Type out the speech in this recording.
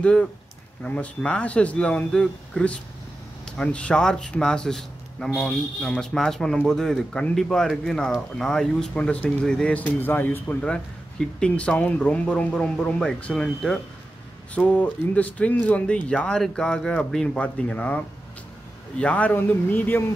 வந்து நம்ம ஸ்மாஷஸில் வந்து crisp and sharp smashes நம்ம ஸ்மாஷ் பண்ணும்போது இது கண்டிப்பாக இருக்குது. நான் யூஸ் பண்ணுற ஸ்ட்ரிங்ஸ் இதே ஸ்ட்ரிங்ஸ் தான் யூஸ் பண்ணுறேன். ஹிட்டிங் சவுண்ட் ரொம்ப ரொம்ப ரொம்ப ரொம்ப எக்ஸலண்ட்டு. ஸோ இந்த ஸ்ட்ரிங்ஸ் வந்து யாருக்காக அப்படின்னு பார்த்தீங்கன்னா, யார் வந்து மீடியம்